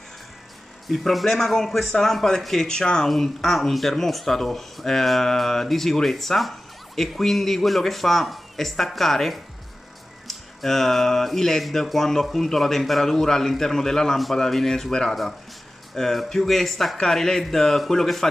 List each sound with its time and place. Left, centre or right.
0.8 s speech: centre
14.9 s speech: centre
15.9 s speech: centre